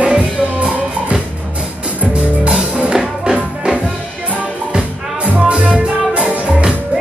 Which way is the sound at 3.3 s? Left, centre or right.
Right.